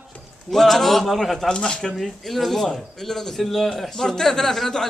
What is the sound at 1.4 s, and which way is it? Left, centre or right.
Speech, centre.